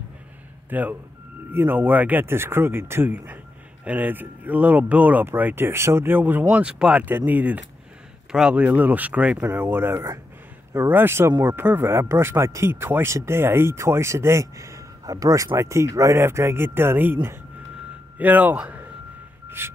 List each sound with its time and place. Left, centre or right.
0.7 s speech: right
6.5 s speech: centre
7.1 s speech: right